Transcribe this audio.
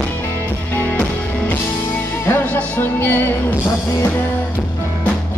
Eu já sonhei com a vida.